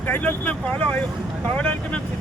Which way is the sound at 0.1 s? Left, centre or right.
Centre.